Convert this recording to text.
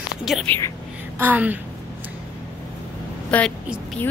Get up here. But he's beautiful.